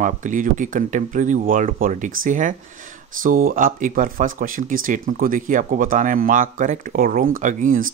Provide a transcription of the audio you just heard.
आपके लिए जो कि contemporary world politics से है। सो आप एक बार फर्स्ट क्वेश्चन की स्टेटमेंट को देखिए, आपको बताना है मार्क करेक्ट और रॉन्ग अगेंस्ट।